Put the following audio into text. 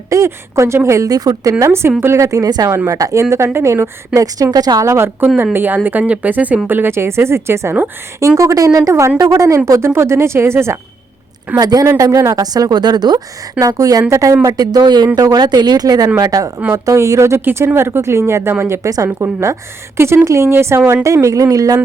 కొంచెం healthy food తిన్నాం, సింపుల్గా తినేసామన్నమాట. ఎందుకంటే నేను నెక్స్ట్ ఇంకా చాలా వర్క్ ఉందండి, అందుకని చెప్పేసి సింపుల్గా చేసేసి ఇచ్చేసాను. ఇంకొకటి ఏంటంటే వంట కూడా నేను పొద్దున పొద్దున్నే చేసేసా. మధ్యాహ్నం టైంలో నాకు అస్సలు కుదరదు. నాకు ఎంత టైం పట్టిద్దో ఏంటో కూడా తెలియట్లేదు అనమాట. మొత్తం ఈరోజు కిచెన్ వరకు క్లీన్ చేద్దామని చెప్పేసి అనుకుంటున్నా. కిచెన్ క్లీన్ చేసాము అంటే మిగిలిన ఇల్లంతా.